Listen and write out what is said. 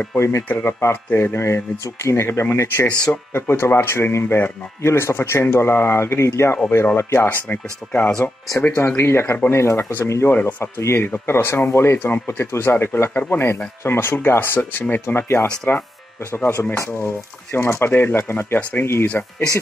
Poi mettere da parte le zucchine che abbiamo in eccesso per poi trovarcele in inverno. Io le sto facendo alla griglia, ovvero alla piastra in questo caso. Se avete una griglia carbonella è la cosa migliore, l'ho fatto ieri, però se non volete non potete usare quella carbonella. Insomma, sul gas si mette una piastra, in questo caso ho messo sia una padella che una piastra in ghisa, e si